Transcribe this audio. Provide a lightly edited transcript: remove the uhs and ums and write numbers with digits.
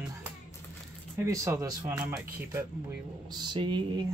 Maybe sell this one. I might keep it. We will see.